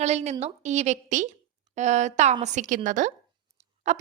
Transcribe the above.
നിന്നും ഈ വ്യക്തി താമസിക്കുന്നത്.